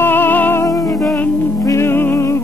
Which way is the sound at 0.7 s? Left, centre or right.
Left.